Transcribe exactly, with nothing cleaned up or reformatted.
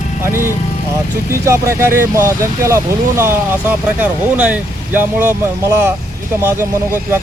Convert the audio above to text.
आणि अ, चुकीच्या प्रकारे म- जनतेला भुलवून अ, असा प्रकार होऊ नये, यामुळं म- मला इथं माझं मनोगत व्यक्त.